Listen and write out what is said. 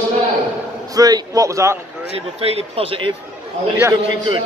3. What was that? See, we're feeling positive and it's looking good.